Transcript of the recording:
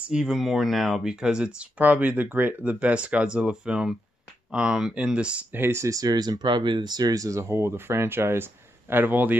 Even more now, because it's probably the best Godzilla film in this Heisei series, and probably the series as a whole, the franchise, out of all the